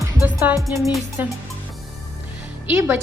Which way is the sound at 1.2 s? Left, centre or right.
Right.